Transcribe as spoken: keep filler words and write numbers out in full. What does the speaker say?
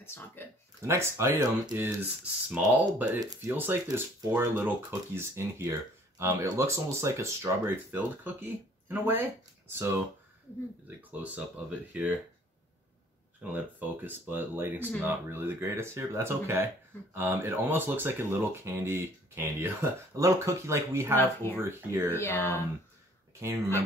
It's not good. The next item is small, but it feels like there's four little cookies in here. Um, it looks almost like a strawberry filled cookie in a way. So Mm-hmm. there's a close up of it here. Just gonna let it focus, but lighting's Mm-hmm. not really the greatest here, but that's okay. Mm-hmm. Um, it almost looks like a little candy, candy, a little cookie like we have Not here. over here. Yeah. Um, I can't even remember.